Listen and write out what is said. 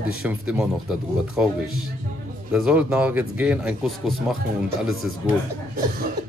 Die schimpft immer noch darüber, traurig. Der soll nachher jetzt gehen, ein Couscous machen und alles ist gut.